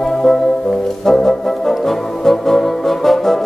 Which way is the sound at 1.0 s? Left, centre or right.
Centre.